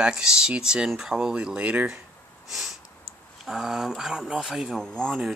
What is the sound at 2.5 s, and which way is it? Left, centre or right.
Sniff, centre.